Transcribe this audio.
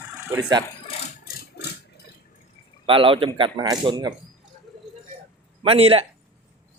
บริษัท ปลาเราจำกัดมหาชนครับ มานี่แหละ